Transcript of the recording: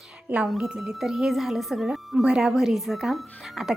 लावून घेतलेली. तर हे झालं सगळं भराभरीचं काम. आता.